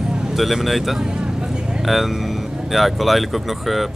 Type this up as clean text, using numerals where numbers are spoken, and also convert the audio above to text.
Op de Eliminator. En ja, ik wil eigenlijk ook nog